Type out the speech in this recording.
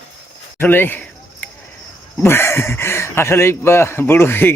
আসলে আসলে বুড়ো হয়ে।